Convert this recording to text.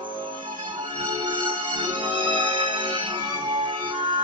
(no speech)